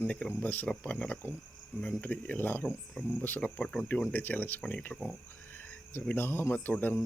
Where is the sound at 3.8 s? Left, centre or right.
Left.